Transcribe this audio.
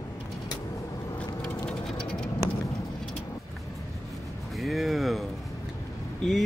Ew.